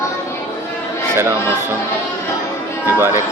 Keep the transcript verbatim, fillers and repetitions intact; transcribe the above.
Selam olsun. Mübarek.